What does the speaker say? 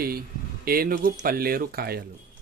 ఏనుగు పల్లేరు కాయలు.